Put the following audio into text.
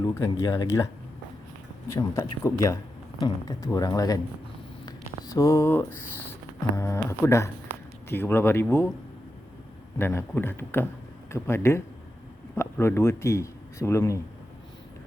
Perlukan gear lagi lah. Macam tak cukup gear, kata orang lah kan. So aku dah 38,000 dan aku dah tukar kepada 42T sebelum ni.